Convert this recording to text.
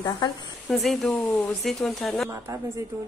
داخل. نزيدو الزيتون تاعنا مع طاب، نزيدو.